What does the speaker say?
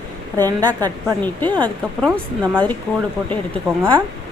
ரெண்டாக கட் பண்ணிவிட்டு அதுக்கப்புறம் இந்த மாதிரி கோடு போட்டு எடுத்துக்கோங்க.